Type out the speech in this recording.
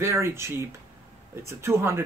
Very cheap. It's a 200.